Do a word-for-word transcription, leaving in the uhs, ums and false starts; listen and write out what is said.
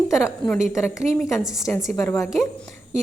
ಈ ಥರ ನೋಡಿ, ಈ ಥರ ಕ್ರೀಮಿ ಕನ್ಸಿಸ್ಟೆನ್ಸಿ ಬರುವಾಗೆ. ಈ.